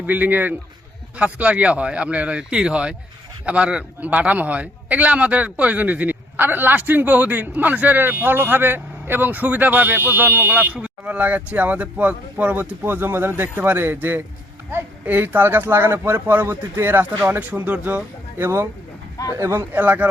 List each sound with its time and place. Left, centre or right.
0.0 s a man's voice: right
12.8 s a man's voice: right
19.8 s a man's voice: right